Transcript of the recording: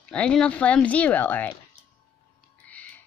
I did not find 0. Alright.